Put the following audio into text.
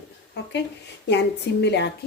Okay, ഞാൻ സിമ്മിലാക്കി.